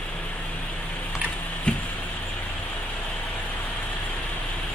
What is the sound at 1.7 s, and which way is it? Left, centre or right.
Vehicle, left.